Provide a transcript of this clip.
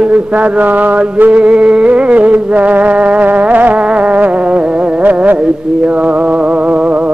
Ser ra zêze.